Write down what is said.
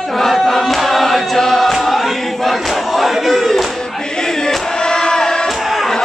का तमाचा ही फकत तकबीर है।